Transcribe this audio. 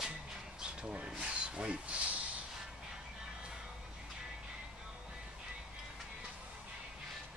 Toys, weights.